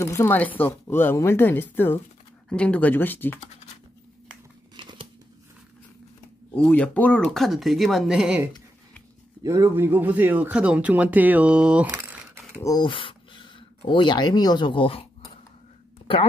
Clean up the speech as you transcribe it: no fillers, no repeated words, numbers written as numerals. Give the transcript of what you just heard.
무슨 말 했어? 우와, 아무 말도 안 했어. 한 장 더 가져가시지. 오, 야, 뽀로로 카드 되게 많네. 여러분 이거 보세요. 카드 엄청 많대요. 오, 얄미워 저거.